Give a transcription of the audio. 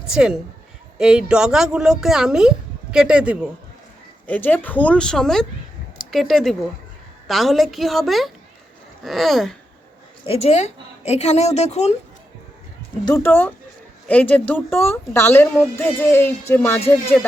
দেখছেন, এই ডগাগুলোকে আমি কেটে দিব, এই যে ফুল সমেত কেটে দিব, তাহলে কি হবে? হ্যাঁ, এই যে এখানেও দেখুন দুটো, এই যে দুটো ডালের মধ্যে যে এই যে মাঝের যে।